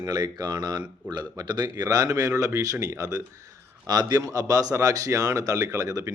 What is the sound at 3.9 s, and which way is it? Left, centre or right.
Speech, right.